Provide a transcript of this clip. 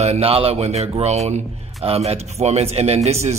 Nala when they're grown at the performance. And then this is